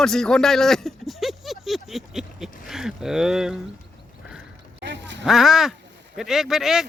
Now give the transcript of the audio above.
สี่คนได้เลย เออ ฮะ เป็ดเอก เป็ดเอก